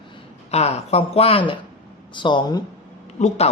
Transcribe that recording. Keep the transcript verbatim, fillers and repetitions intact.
อ่าความกว้างเนี่ย สอง ลูกเต๋า